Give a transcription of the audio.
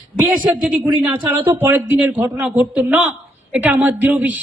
BSF যদি গুলি না চালাতো পরের দিনের ঘটনা ঘটতো না, এটা আমার দৃঢ় বিশ্বাস।